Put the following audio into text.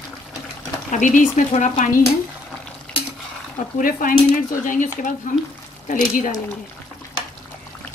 अभी भी इसमें थोड़ा पानी है और पूरे 5 मिनट्स हो जाएंगे, उसके बाद हम कलेजी डालेंगे।